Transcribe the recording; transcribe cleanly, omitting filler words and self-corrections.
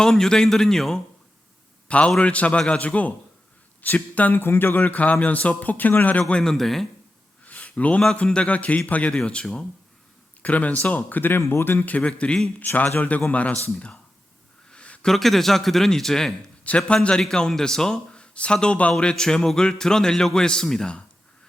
처음 유대인들은요, 바울을 잡아가지고 집단 공격을 가하면서 폭행을 하려고 했는데 로마 군대가 개입하게 되었죠. 그러면서 그들의 모든 계획들이 좌절되고 말았습니다. 그렇게 되자 그들은 이제 재판 자리 가운데서 사도 바울의 죄목을 드러내려고 했습니다.